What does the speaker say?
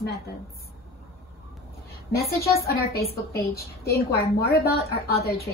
Methods. Message us on our Facebook page to inquire more about our other training.